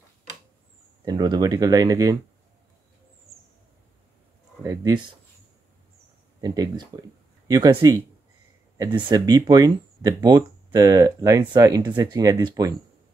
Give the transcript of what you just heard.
Then draw the vertical line again like this. Then take this point. You can see at this B point, that both the lines are intersecting at this point.